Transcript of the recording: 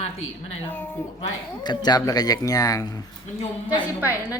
ตีมันไหนแล้วขูดไว้ กระจับแล้วก็อยากย่าง มันยม จะสิไปแล้วนะ